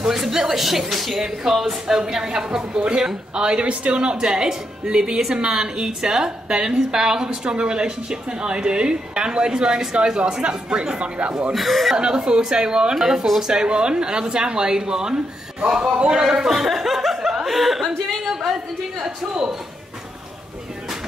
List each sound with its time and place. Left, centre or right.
0.0 s a woman's voice: centre
11.5 s speech: centre
12.0 s a woman's voice: right; by 17.9 s centre
18.0 s a sound: centre
18.5 s speech: centre